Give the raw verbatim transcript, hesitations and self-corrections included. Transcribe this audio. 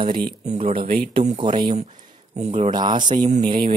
மாதிரி உங்களோட வெயிட்டும் குறையும், உங்களோட ஆசையும் நிறைவே.